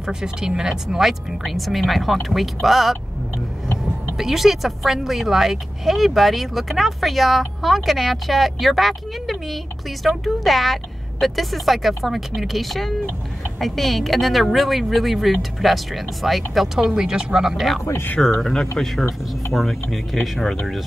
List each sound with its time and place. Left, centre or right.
0.0 s speech: centre
4.2 s speech: centre
18.2 s speech: centre